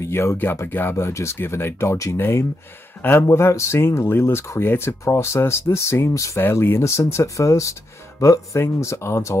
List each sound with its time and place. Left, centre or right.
0.0 s speech: left
0.4 s speech: left
0.9 s speech: left